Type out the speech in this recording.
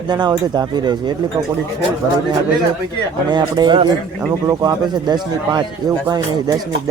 જણા હોય તો ધાપી રહે છે એટલી પકોડી ફૂલ ભરીને આપે છે. અને આપણે જે અમુક લોકો આપે છે 10ની 5, એવું કંઈ નહીં, 10ની.